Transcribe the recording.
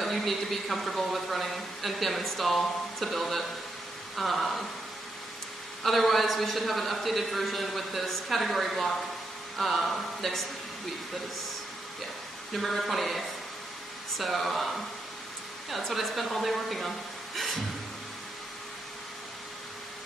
You need to be comfortable with running npm install to build it. Otherwise, we should have an updated version with this category block next week. That is, yeah, November 28th. So, yeah, that's what I spent all day working on.